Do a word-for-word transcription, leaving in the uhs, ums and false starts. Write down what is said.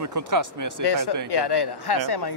Kontrastmässigt helt enkelt. Ja, det är det. Här Ja. ser man ju.